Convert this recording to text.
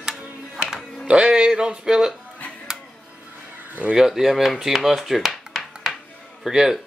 Hey, don't spill it. And we got the MMT mustard. Forget it.